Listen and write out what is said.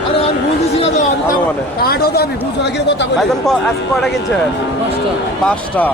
আরে আমি ভুল দিছি না তো, আমি ভালো মানে। কাঠও তো আমি ভুল না, কি কথা বলি। ভাইজান, আজকে কয়টা কিনছেন? পাঁচটা।